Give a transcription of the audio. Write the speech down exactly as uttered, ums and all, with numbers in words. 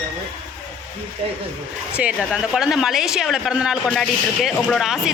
சரி தாத்தா, அந்த குழந்தை மலேசியாவில் பிறந்த நாள் கொண்டாடிட்டு இருக்கு. உங்களோட ஆசி.